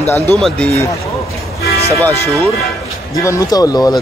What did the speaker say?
عندهم قد إيه؟ 7 شهور. دي بنوته ولا ولد؟